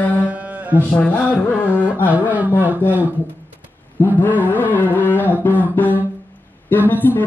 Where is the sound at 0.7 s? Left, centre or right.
Left.